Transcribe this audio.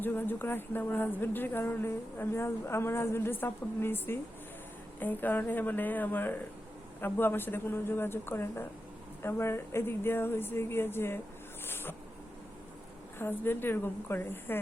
যোগাযোগ রাখি না আমার হাজবেন্ডের কারণে। আমি আমার হাজবেন্ডের সাপোর্ট নিয়েছি, এই কারণে মানে আমার আব্বু আমার সাথে কোনো যোগাযোগ করে না। আবার এদিক দেওয়া হয়েছে গিয়ে যে হাজবেন্ড এরকম করে, হ্যাঁ।